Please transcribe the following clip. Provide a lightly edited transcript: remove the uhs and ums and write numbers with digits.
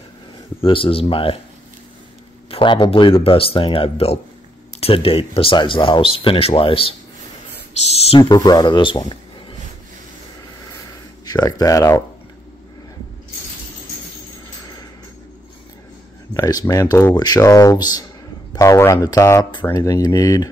This is my probably the best thing I've built to date besides the house, finish wise. Super proud of this one. Check that out. Nice mantle with shelves, power on the top for anything you need.